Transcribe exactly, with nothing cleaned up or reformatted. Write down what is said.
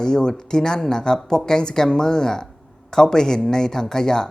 อยู่ที่นั่นนะครับ พวกแก๊งสแกมเมอร์อะเขาไปเห็นในถังขยะ